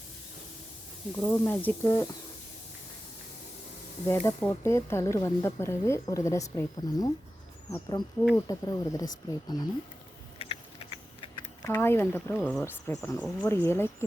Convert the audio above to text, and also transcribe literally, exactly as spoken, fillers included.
Grow magic விதை போட்டு தளிர் வந்த பிறகு ஒரு தடவை ஸ்ப்ரே பண்ணணும். அப்புறம் பூ விட்ட பிறகு ஒரு தடவை ஸ்ப்ரே பண்ணணும். காய் வந்த பிறகு ஒரு ஸ்ப்ரே பண்ணணும். ஒவ்வொரு இலைக்கு.